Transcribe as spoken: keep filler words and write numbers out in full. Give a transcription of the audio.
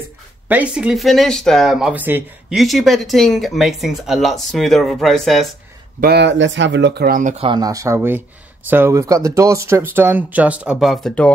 Basically finished. Um, obviously, YouTube editing makes things a lot smoother of a process, but let's have a look around the car now, shall we? So we've got the door strips done just above the door.